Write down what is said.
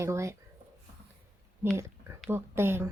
งไว้ เนี่ย พวกแตง